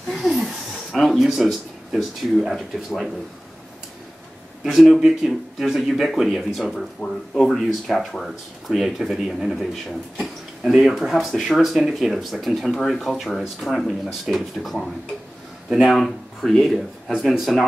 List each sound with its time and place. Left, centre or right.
0.1 s speech: centre
4.6 s speech: centre
7.0 s speech: left
7.3 s speech: centre